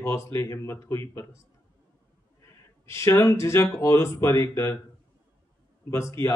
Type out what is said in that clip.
हौसले हिम्मत हुई परस्त। शर्म झिझक और उस पर एक डर, बस की।